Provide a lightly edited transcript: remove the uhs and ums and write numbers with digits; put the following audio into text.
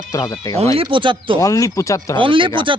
75,000 টাকা। Only 75। Only 75। Only.